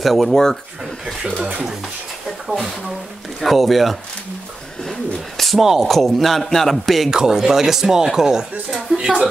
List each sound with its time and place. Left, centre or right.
0.0 s a man's voice: centre
0.3 s speech: centre
2.4 s a man's voice: centre
5.4 s a sound: centre
5.8 s a man's voice: centre
7.1 s speech: centre
8.6 s speech: right